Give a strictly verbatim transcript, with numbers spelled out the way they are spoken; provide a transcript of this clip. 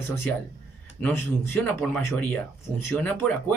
Social. No funciona por mayoría, funciona por acuerdo.